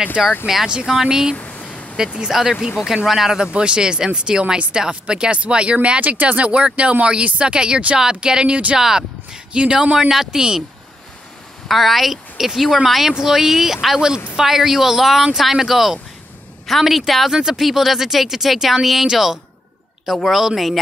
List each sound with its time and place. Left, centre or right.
0.2 s speech: centre
1.3 s a sound: left
2.3 s speech: centre
3.5 s speech: right
8.7 s a sound: centre
9.5 s speech: right
11.7 s speech: centre
17.3 s speech: centre
17.6 s speech: centre